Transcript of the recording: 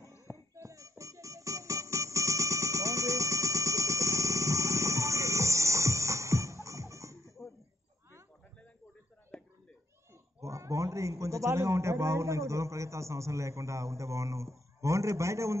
Boundary ఇంకొంచెం చిన్నగా ఉంటే బాగుండు, ఇంత దూరం పరిగెత్తాల్సిన అవసరం లేకుండా ఉంటే బాగుండు. బౌండరీ బయట ఉంది.